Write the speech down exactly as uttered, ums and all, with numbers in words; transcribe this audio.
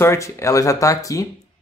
Sorte, ela já está aqui.